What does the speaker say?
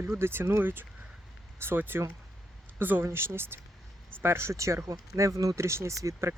Люди цінують соціум, зовнішність в першу чергу, не внутрішній світ.